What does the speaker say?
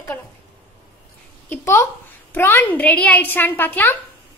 இப்போ PRAN ready ஆயிடுச்சான்னு பார்க்கலாம்.